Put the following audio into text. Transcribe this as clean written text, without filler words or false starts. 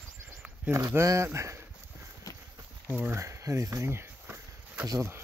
into that or anything. There's a